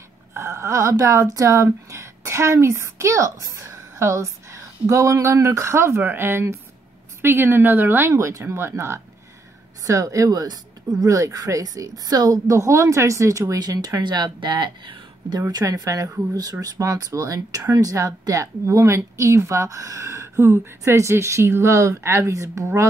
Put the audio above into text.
about Tammy's skills, going undercover and speaking another language and whatnot. So it was really crazy. So the whole entire situation turns out that they were trying to find out who was responsible, and turns out that woman, Eva, who says that she loved Abby's brother.